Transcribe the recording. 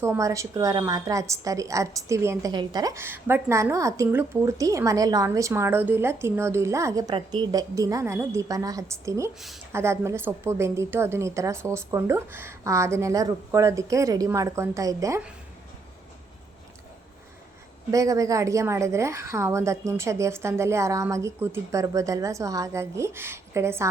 ಸೋಮವಾರ ಶುಕ್ರವಾರ ಮಾತ್ರ ಹಚ್ತೀವಿ ಅಂತ ಹೇಳ್ತಾರೆ. ಬಟ್ ನಾನು ಆ ತಿಂಗಳು ಪೂರ್ತಿ ಮನೇಲಿ ನಾನ್ ವೆಜ್ ಮಾಡೋದು ಇಲ್ಲ, ತಿನ್ನೋದು ಇಲ್ಲ. ಹಾಗೆ ಪ್ರತಿ ದಿನ ನಾನು ದೀಪನ ಹಚ್ತೀನಿ. ಅದಾದಮೇಲೆ ಸೊಪ್ಪು ಬೆಂದಿತ್ತು, ಅದನ್ನ ಈ ಥರ ಸೋಸ್ಕೊಂಡು ಅದನ್ನೆಲ್ಲ ರುಬ್ಕೊಳ್ಳೋದಕ್ಕೆ ರೆಡಿ ಮಾಡ್ಕೊತಾ ಇದ್ದೆ. ಬೇಗ ಬೇಗ ಅಡುಗೆ ಮಾಡಿದ್ರೆ ಒಂದು 10 ನಿಮಿಷ ದೇವಸ್ಥಾನದಲ್ಲಿ ಆರಾಮಾಗಿ ಕೂತಿದ್ದು ಬರ್ಬೋದಲ್ವ. ಸೊ ಹಾಗಾಗಿ ಈ ಕಡೆ.